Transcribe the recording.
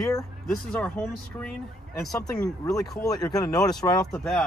Here, this is our home screen, and something really cool that you're going to notice right off the bat.